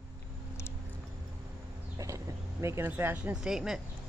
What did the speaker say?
Making a fashion statement.